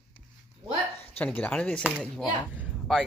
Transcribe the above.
What? Trying to get out of it, saying that you want. Yeah. All right.